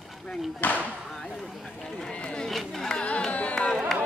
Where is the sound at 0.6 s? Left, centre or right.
Left.